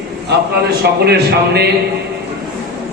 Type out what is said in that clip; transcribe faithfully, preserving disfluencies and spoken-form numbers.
আপনাদের সকলের সামনে।